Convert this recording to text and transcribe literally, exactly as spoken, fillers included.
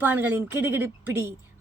பான்களின் கிடுகிடுப்பிடி.